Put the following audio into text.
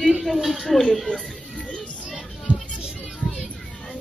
Толику.